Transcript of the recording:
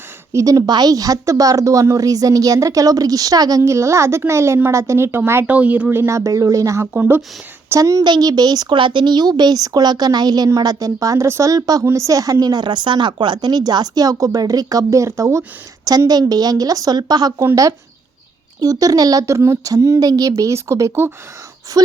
ಇದನ್ನು ಬಾಯಿಗೆ ಹತ್ತಬಾರ್ದು ಅನ್ನೋ ರೀಸನ್ಗೆ, ಅಂದ್ರೆ ಕೆಲವೊಬ್ರಿಗೆ ಇಷ್ಟ ಆಗಂಗಿಲ್ಲಲ್ಲ, ಅದಕ್ಕೆ ನಾ ಇಲ್ಲಿ ಏನು ಮಾಡತ್ತೀನಿ, ಟೊಮ್ಯಾಟೊ, ಈರುಳ್ಳಿನ, ಬೆಳ್ಳುಳ್ಳಿನ ಹಾಕ್ಕೊಂಡು ಚಂದಂಗಿ ಬೇಯಿಸ್ಕೊಳತ್ತೀನಿ. ಇವು ಬೇಯಿಸ್ಕೊಳಕ್ಕೆ ನಾ ಇಲ್ಲಿ ಏನು ಮಾಡತ್ತೇನಪ್ಪ ಅಂದ್ರೆ ಸ್ವಲ್ಪ ಹುಣಸೆ ಹಣ್ಣಿನ ರಸನ ಹಾಕ್ಕೊಳತ್ತೀನಿ. ಜಾಸ್ತಿ ಹಾಕ್ಕೋಬೇಡ್ರಿ, ಕಬ್ಬು ಇರ್ತಾವು, ಚಂದಂಗೆ ಬೇಯಂಗಿಲ್ಲ. ಸ್ವಲ್ಪ ಹಾಕ್ಕೊಂಡೆ ಇವ್ತರ್ನೆಲ್ಲತ್ರನು ಚಂದಂಗೆ ಬೇಯಿಸ್ಕೋಬೇಕು. ಫುಲ್.